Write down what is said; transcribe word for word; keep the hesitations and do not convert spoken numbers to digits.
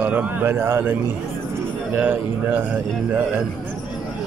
رب العالمين، لا إله إلا أنت.